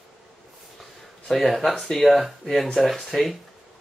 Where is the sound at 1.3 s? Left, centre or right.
Centre.